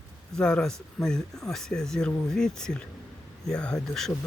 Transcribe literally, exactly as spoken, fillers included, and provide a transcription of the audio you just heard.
Зараз ми ось я зірву відсіль ягоду, щоб.